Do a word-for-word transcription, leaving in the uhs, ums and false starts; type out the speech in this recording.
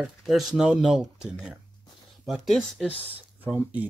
There's no note in here. But this is from eBay.